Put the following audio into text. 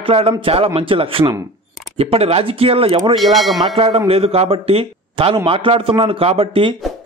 మాట్లాడడం చాలా మంచి లక్షణం. ఇప్పటి రాజకీయాల్లో ఎవరు ఇలాగ మాట్లాడడం లేదు కాబట్టి, తాను మాట్లాడుతున్నాను కాబట్టి.